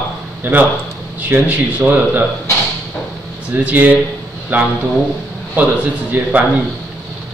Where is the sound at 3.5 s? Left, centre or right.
Centre.